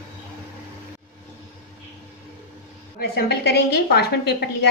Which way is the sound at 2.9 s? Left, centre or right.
Left.